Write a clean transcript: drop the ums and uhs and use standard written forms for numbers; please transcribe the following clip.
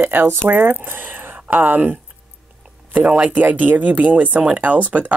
Elsewhere. They don't like the idea of you being with someone else, but